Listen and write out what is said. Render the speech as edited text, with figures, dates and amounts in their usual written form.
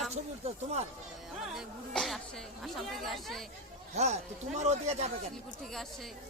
ছবি তোমার আমাদের গুরু ভাই আসে, আসাম থেকে আসে। হ্যাঁ, তো তোমার ওদিকে যাবে কেন? শিলিগুড়ি থেকে আসে।